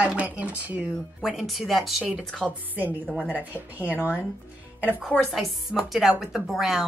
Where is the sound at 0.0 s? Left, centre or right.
Centre.